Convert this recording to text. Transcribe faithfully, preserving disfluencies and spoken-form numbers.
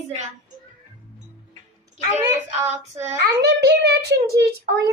Lira. Gidiyoruz altı. Annem bilmiyor çünkü hiç oyun.